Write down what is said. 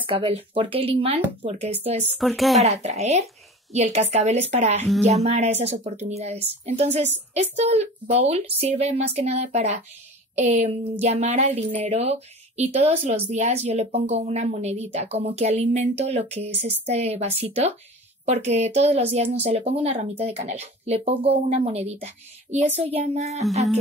Cascabel. ¿Por qué el imán? Porque esto es ¿Por qué? Para atraer y el cascabel es para llamar a esas oportunidades. Entonces, esto, el bowl, sirve más que nada para llamar al dinero y todos los días yo le pongo una monedita, como que alimento lo que es este vasito, porque todos los días, no sé, le pongo una ramita de canela, le pongo una monedita y eso llama a que